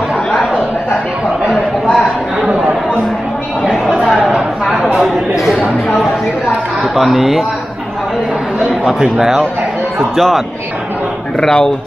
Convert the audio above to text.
สามารถเปิดและจัดเด็กก่อนได้เลยเพราะว่า คนวิ่งเนี่ยเขาจะช้ากว่าเรา เราใช้เวลาช้า คือตอนนี้ มาถึงแล้วสุดยอด เรา